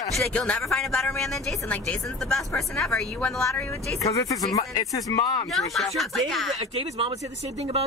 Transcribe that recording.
She's like, you'll never find a better man than Jason. Like, Jason's the best person ever. You won the lottery with Jason. Because it's his mom, Trisha. No, Mom talks like that. David's mom would say the same thing about